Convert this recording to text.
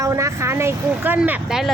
นะคะใน Google Map ได้เลย